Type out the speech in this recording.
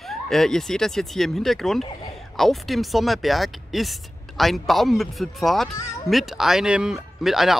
Ihr seht das jetzt hier im Hintergrund. Auf dem Sommerberg ist ein Baumwipfelpfad mit einer